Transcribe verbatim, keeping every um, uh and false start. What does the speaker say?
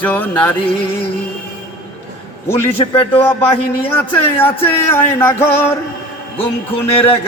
নারী। পুলিশ পেটোয়া বাহিনী আছে, আছে আয়না ঘর, গুম খুনের এক।